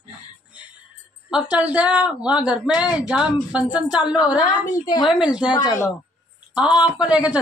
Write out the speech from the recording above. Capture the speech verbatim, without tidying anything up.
अब चलते हैं वहाँ घर में जहाँ फंक्शन चालू हो रहा है, वहीं मिलते हैं। चलो हाँ, आपको लेके चल।